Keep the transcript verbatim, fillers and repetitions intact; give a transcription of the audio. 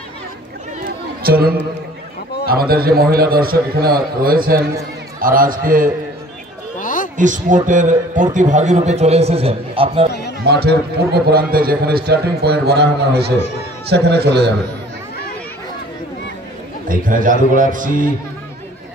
চলুন, আমাদের যে মহিলা দর্শক এখানে রয়েছেন আর আজকে স্পোর্টের প্রতিভাগী রূপে চলে এসেছেন, আপনার মাঠের পূর্ব প্রান্তে যেখানে স্টার্টিং পয়েন্ট বানানো হয়েছে সেখানে চলে যাবেন। এইখানে জাদুগড়া এফসি।